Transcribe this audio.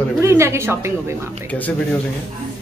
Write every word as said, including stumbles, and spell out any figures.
पूरी इंडिया की शॉपिंग हो गई वहाँ पे। कैसे वीडियोस हैं ये?